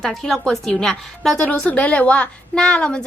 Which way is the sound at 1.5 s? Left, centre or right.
Left.